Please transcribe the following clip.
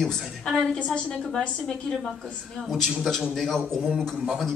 を塞いで、 하나님께서 하시는 그 말씀의 길을 막았으며 もう自分たちの願う赴くままに。